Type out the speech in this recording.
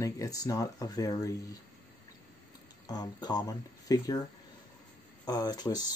It's not a very common figure, at least.